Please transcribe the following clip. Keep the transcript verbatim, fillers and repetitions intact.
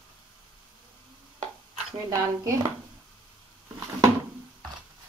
इसमें डाल के।